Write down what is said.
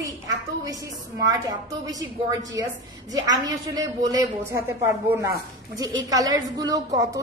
এত বেশি স্মার্ট, এত বেশি গর্জিয়াস যে আমি আসলে বলে বোঝাতে পারবো না যে এই কালার্স গুলো কত।